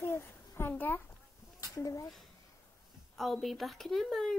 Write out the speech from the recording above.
Panda. I'll be back in a moment.